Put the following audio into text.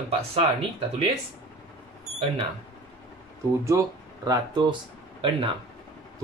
Tempat sa ni kita tulis 6. 706.